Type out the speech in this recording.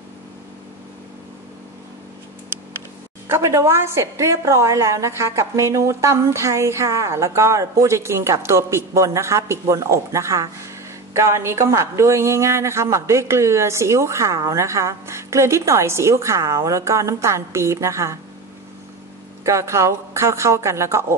ก็เป็นว่าเสร็จเรียบร้อยแล้วนะคะ กับเมนูตำไทยค่ะ แล้วก็ปูจะกินกับตัวปีกบนนะคะ ปีกบนอบนะคะ ก็อันนี้ก็หมักด้วยง่าย ๆนะคะ หมักด้วยเกลือซีอิ๊วขาวนะคะ เกลือนิดหน่อยซีอิ๊วขาว แล้วก็น้ำตาลปี๊บนะคะ ก็เคล้าเข้ากันแล้วก็อบ